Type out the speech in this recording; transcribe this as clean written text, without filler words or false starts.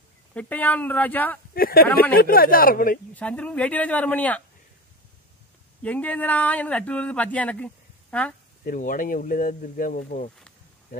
வெட்டையான் ராஜா அரண்மனை. ராஜா அரண்மனை. சந்திரன் வேட்டி ராஜா அரண்மனையா? எங்க இருந்துடா எனக்கு லட்டு வருது பாத்தியா எனக்கு? ஆ சரி உடங்க உள்ள ஏதாவது இருக்கா பார்ப்போம்.